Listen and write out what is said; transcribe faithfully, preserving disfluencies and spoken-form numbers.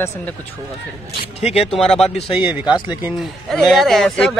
Sunday कुछ होगा फिर। ठीक है, तुम्हारा बात भी सही है विकास, लेकिन अरे यार ऐसा।